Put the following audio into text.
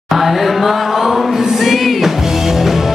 I am my own disease.